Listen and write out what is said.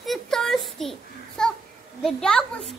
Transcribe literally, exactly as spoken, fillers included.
Thirsty. So the dog was.